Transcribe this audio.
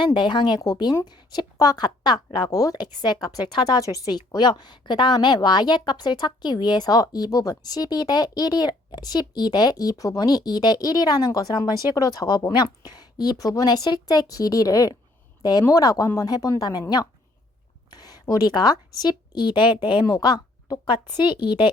내항의 곱인 10과 같다라고 x의 값을 찾아줄 수 있고요. 그 다음에 y의 값을 찾기 위해서 이 부분 12대 1이 12대 이 부분이 2대 1이라는 것을 한번 식으로 적어보면 이 부분의 실제 길이를 네모라고 한번 해본다면요. 우리가 12대 네모가 똑같이 2대